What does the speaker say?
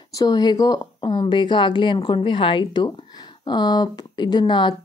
So ಹೇಗೋ ಬೇಗ ಆಗಲಿ ಅಂದ್ಕೊಂಡ್ವಿ, ಆಯಿತು. ಇದನ್ನು.